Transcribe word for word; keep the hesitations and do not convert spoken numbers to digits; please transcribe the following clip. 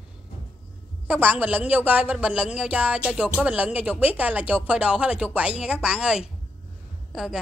Các bạn bình luận vô coi, bình luận vô cho cho chuột có bình luận cho chuột biết coi là chuột phơi đồ hay là chuột quậy nha các bạn ơi. Ok.